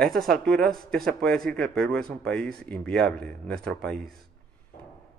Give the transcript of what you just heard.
A estas alturas ya se puede decir que el Perú es un país inviable, nuestro país.